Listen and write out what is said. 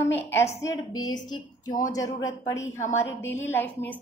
हमें acid base की क्यों ज़रूरत पड़ी, हमारे डेली लाइफ में।